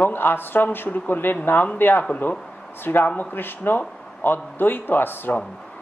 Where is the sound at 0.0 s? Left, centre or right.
Left.